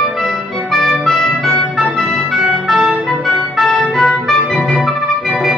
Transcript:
(no speech)